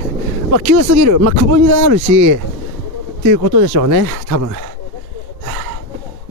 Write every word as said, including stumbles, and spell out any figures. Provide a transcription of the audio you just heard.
まあ、急すぎる。まあ、くぼみがあるし、っていうことでしょうね、多分。